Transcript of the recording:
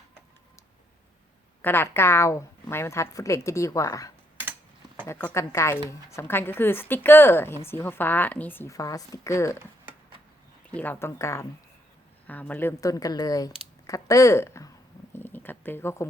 กระดาษกาว ไม้บรรทัดฟุตเหล็กจะดีกว่า แล้วก็กรรไกรสำคัญก็คือสติกเกอร์ เห็นสีฟ้าๆนี่สีฟ้าสติกเกอร์ ที่เราต้องการ มาเริ่มต้นกันเลย คัตเตอร์ นี่คัตเตอร์ก็คม